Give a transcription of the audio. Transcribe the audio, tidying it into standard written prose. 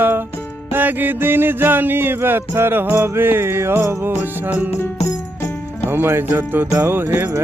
একদিন জানি ব্যথার হবে অবসান। আমায় যত দাও হে।